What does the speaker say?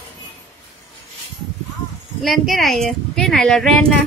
Lên cái này là ren.